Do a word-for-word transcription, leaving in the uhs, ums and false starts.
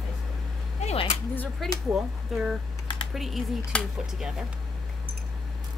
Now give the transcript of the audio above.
Anyway, these are pretty cool. They're pretty easy to put together.